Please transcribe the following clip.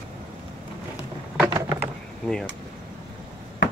นี่ครับ